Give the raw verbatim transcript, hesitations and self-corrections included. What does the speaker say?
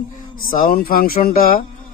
Sound ফাংশনটা।